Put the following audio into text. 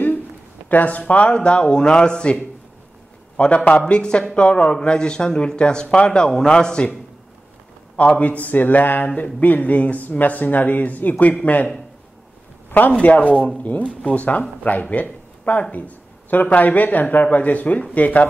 Transfer the ownership, or the public sector organization will transfer the ownership of its land, buildings, machineries, equipment from their own thing to some private parties. So the private enterprises will take up.